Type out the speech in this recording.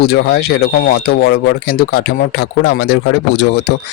পুজো হয় সেরকম অত বড় বড় কিন্তু কাঠামোর ঠাকুর আমাদের ঘরে পুজো হতো।